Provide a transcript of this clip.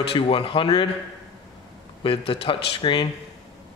To 100 with the touch screen.